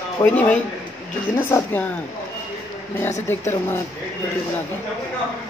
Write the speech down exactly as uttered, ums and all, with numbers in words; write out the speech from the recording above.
कोई नहीं भाई, जुड़ ना साथ में। हाँ मैं यहाँ से देखता रहूँगा वीडियो बना के।